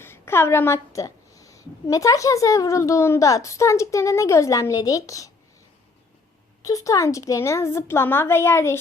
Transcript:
Kavramaktı. Metal kaseye vurulduğunda tuz taneciklerinde ne gözlemledik? Tuz taneciklerinin zıplama ve yer